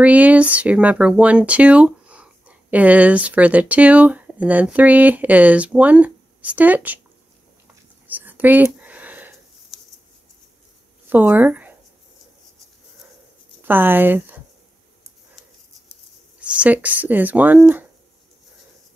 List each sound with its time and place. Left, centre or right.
0.0 s speech: centre
8.1 s a sound: centre
11.1 s speech: centre
13.6 s speech: centre
16.3 s speech: centre